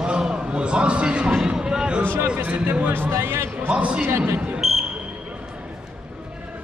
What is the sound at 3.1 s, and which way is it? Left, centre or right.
Speech, right.